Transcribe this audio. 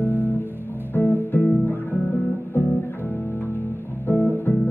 (no speech)